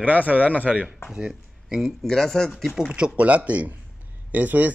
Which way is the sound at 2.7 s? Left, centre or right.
Centre.